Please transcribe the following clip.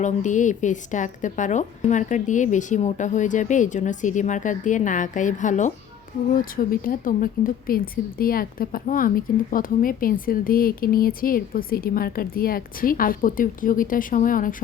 কলম দিয়ে এই ফেসটা আঁকতে পারো। মার্কার দিয়ে বেশি মোটা হয়ে যাবে, এই জন্য সিডি মার্কার দিয়ে না আঁকাই ভালো। পুরো ছবিটা তোমরা কিন্তু পেন্সিল দিয়ে আঁকতে পারো। আমি কিন্তু প্রথমে পেন্সিল দিয়ে এঁকে নিয়েছি, এরপর সিডি মার্কার দিয়ে আঁকছি। আর প্রতিযোগিতার সময় অনেক